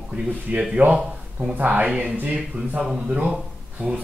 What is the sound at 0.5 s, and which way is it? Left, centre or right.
Speech, right.